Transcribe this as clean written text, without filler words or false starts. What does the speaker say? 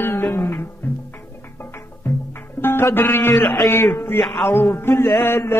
قدر يرحي في حروف. لا.